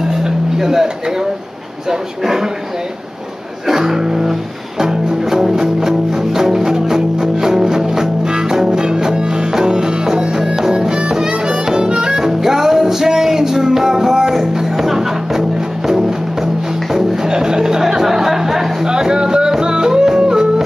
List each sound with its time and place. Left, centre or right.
0.0 s music: centre
1.9 s speech: centre
3.6 s music: centre
11.0 s harmonica: right
12.3 s music: centre
16.9 s music: centre
18.9 s music: right